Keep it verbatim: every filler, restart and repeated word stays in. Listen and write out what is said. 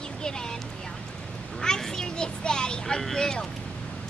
You get in. Yeah. I'm serious, Daddy. I will.